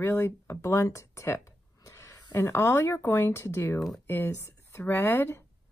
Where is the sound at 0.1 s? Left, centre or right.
Left.